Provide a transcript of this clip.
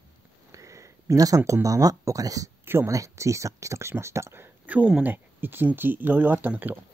皆さんこんばんは、岡です。今日もね、ついさっき帰宅しました。今日もね、一日いろいろあったんだけど、